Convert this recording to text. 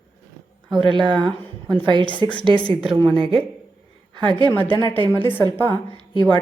ಅವರೆಲ್ಲ ಒಂದು 5-6 ಡೇಸ್ ಇದ್ದರು ಮನೆಗೆ. ಹಾಗೆ ಮಧ್ಯಾಹ್ನ ಟೈಮಲ್ಲಿ ಸ್ವಲ್ಪ ಈ.